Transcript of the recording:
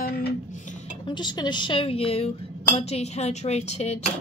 I'm just going to show you my dehydrated